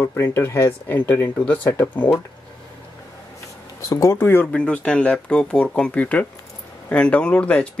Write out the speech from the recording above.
Printer has entered into the setup mode. So go to your Windows 10 laptop or computer and download the HP.